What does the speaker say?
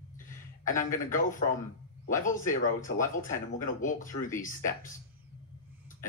And I'm going to go from level 0 to level 10, and we're going to walk through these steps.